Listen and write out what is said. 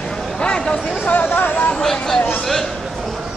有人做小丑就得佢啦，唔好理佢啊。